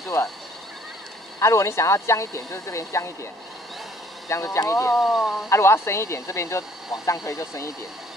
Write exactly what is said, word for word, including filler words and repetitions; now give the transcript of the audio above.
住了。啊，如果你想要降一点，就是这边降一点，这样就降一点。啊，如果要深一点，这边就往上推，就深一点。